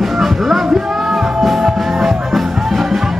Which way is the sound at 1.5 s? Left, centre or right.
Centre.